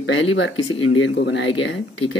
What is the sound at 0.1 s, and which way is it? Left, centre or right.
Speech, left.